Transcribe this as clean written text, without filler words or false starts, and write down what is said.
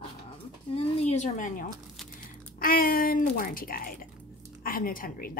And then the user manual and warranty guide. I have no time to read that.